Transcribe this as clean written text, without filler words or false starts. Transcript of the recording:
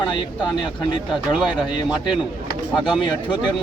એકતા અને અખંડિતતા જળવાઈ રહે એ માટેનું આગામી 78.